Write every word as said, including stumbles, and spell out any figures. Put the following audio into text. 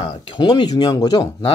경험이 중요한 거죠. 나.